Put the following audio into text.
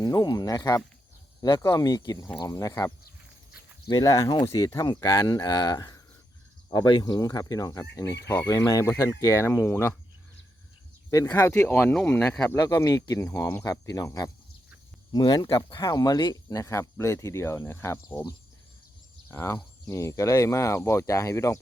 นุ่มนะครับ แล้วก็มีกลิ่นหอมนะครับ เวลาเฮาสิทำการ เอาไปหุงครับพี่น้องครับอันนี้ถอกใหม่ๆบ่ทันแก่นะหมูเนาะ เป็นข้าวที่อ่อนนุ่มนะครับ แล้วก็มีกลิ่นหอมครับพี่น้องครับ เหมือนกับข้าวมะลินะครับ เลยทีเดียวนะครับ ผม เอานี่ก็เลยมาบอกจาให้พี่น้อง